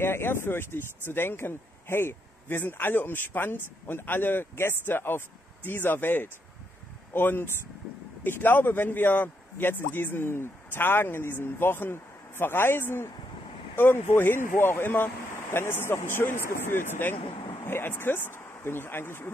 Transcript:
Eher ehrfürchtig zu denken, hey, wir sind alle umspannt und alle Gäste auf dieser Welt. Und ich glaube, wenn wir jetzt in diesen Tagen, in diesen Wochen verreisen, irgendwo hin, wo auch immer, dann ist es doch ein schönes Gefühl zu denken, hey, als Christ bin ich eigentlich